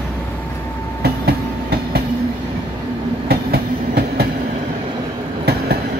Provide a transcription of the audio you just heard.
(no speech)